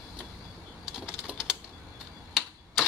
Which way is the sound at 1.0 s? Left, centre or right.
Centre.